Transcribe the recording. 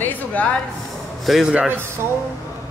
Três lugares. Três lugares. De som.